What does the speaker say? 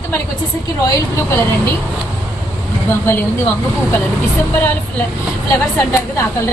మనకి వచ్చేసరికి royal blue colour అండి. భలే ఉంది వంగ పువ్వు కలర్. డిసెంబరాలు ఫ్లవర్స్ అంటారు కదా, ఆ కలర్.